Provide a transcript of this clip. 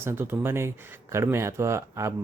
ಅಂತೂ ತುಂಬಾ ಕಡಿಮೆ ಅಥವಾ ಆ.